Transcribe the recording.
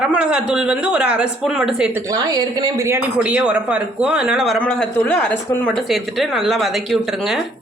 வரமிளகாத்தூள் வந்து ஒரு அரை ஸ்பூன் மட்டும் சேர்த்துக்கலாம். ஏற்கனவே பிரியாணி பொடியே உரப்பாக இருக்கும். அதனால் வரமிளகாத்தூள் அரை ஸ்பூன் மட்டும் சேர்த்துட்டு நல்லா வதக்கி விட்டுருங்க.